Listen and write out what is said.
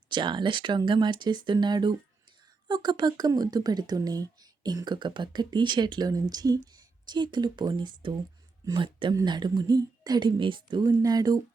చాలా స్ట్రాంగ్గా మార్చేస్తున్నాడు. ఒక పక్క ముద్దు పెడుతూనే ఇంకొక పక్క టీషర్ట్లో నుంచి చేతులు పోనిస్తూ మొత్తం నడుముని తడిమేస్తూ ఉన్నాడు.